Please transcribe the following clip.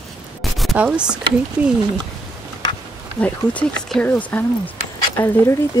That was creepy. Like, who takes care of those animals? I literally